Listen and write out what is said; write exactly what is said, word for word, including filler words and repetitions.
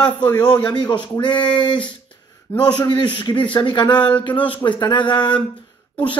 De hoy, amigos culés. No os olvidéis suscribirse a mi canal, que no os cuesta nada. Pulsar.